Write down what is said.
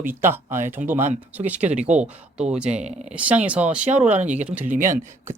있다 정도만 소개시켜드리고 또 이제 시장에서 CRO라는 얘기가 좀 들리면.